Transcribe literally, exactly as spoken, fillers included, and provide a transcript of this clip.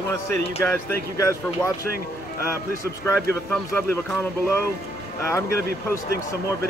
Want to say to you guys, thank you guys for watching. Uh, please subscribe, give a thumbs up, leave a comment below. Uh, I'm gonna be posting some more videos.